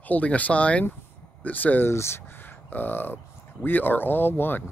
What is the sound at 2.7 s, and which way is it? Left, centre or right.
Speech, left.